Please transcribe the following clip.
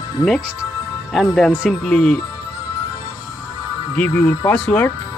Next, and then simply give your password.